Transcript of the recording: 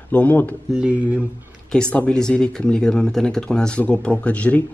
Le mode اللي كي stabiliser ليك ملي دابا مثلا كتكون هاز ال GoPro كتجري.